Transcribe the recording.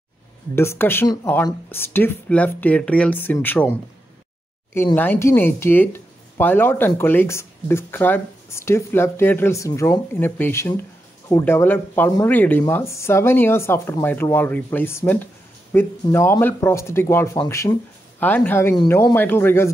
Discussion on stiff left atrial syndrome. In 1988, Pilot and colleagues described stiff left atrial syndrome in a patient who developed pulmonary edema 7 years after mitral valve replacement with normal prosthetic valve function and having no mitral regurgitation.